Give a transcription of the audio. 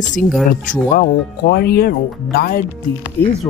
Singer Joao Correiro died at the age